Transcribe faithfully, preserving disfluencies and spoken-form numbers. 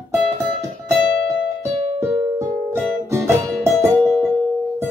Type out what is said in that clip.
(no speech)